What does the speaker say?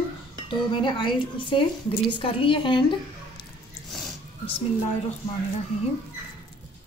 तो मैंने ऑयल से ग्रीस कर ली है हैंड। बिस्मिल्लाहिर्रहमानिर्रहीम।